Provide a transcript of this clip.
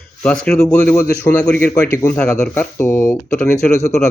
তো আজকে শুধু বলে দেবো যে সুনাগরিকের কয়টি গুণ থাকা দরকার। তো উত্তরটা নিচে রয়েছে, তোটা।